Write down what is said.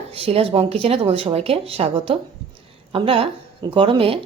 শিলাস বং কিচেনে তোমাদের সবাইকে স্বাগত। আমরা গরমে